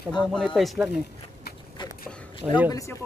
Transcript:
Kamomonetize lang eh. Ayun. Pero ang bilis niyo po.